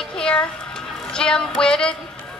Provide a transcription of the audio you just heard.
Care, Jim Whitted.